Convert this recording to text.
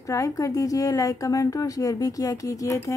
Subscribe कर दीजिए, like comment और शेयर भी किया कीजिए।